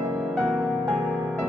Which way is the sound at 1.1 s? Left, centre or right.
Right.